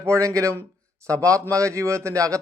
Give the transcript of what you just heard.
എപ്പോഴെങ്കിലും സഭാത്മക ജീവിതത്തിന്റെ.